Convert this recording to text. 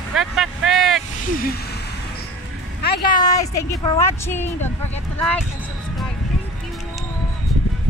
Back, back, back! Hi guys! Thank you for watching. Don't forget to like and subscribe. Thank you.